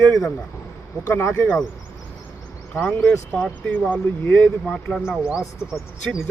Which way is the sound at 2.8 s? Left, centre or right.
Centre.